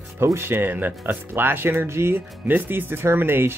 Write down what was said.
Potion, a Splash Energy, Misty's Determination.